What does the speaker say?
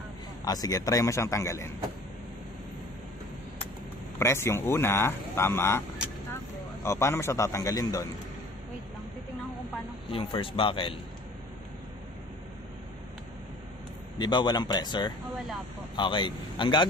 Ah, sige, try mo siyang tanggalin. Press yung una, tama. Tapos, O, paano mo siya tatanggalin doon? Wait lang, titingnan ko kung paano. Yung first buckle. Di ba walang presser? Ah, wala po. Okay. Ang gagawin